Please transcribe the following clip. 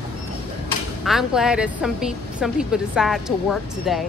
I'm glad that some people decide to work today.